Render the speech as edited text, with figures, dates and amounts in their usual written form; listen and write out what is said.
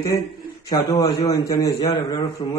Și a doua zi o întâlnesc iară, vreau frumos.